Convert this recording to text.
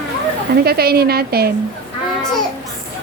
Ano kakainin natin? Chips.